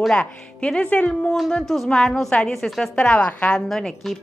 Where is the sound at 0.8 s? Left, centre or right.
Left.